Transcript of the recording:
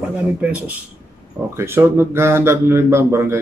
500 pesos. Okay. So, naghahanda na rin ba ang barangay?